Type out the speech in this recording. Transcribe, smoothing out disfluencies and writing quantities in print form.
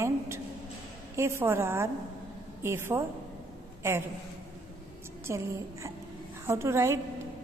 Ant, A for arm, A for arrow. चलिए, how to write?